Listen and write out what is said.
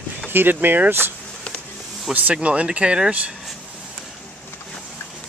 Heated mirrors with signal indicators.